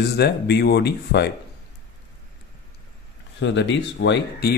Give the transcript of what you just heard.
This is the BOD5. So that is YT